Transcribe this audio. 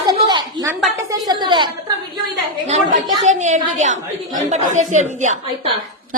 ಸತ್ತಿದೆ, ನನ್ ಬಟ್ಟೆ ಸೇರ್ಸಿ ಸತ್ತಿದೆ. ನನ್ನ ಹತ್ರ ವಿಡಿಯೋ ಇದೆ. ನನ್ ಬಟ್ಟೆ ಸೇರಿ ನೀ ಹೇಳ್ದಿದ್ಯಾ? ನನ್ ಬಟ್ಟೆ ಸೇರ್ಸಿ ಹೇಳ್ದಿದ್ಯಾ? ಆಯ್ತಾ?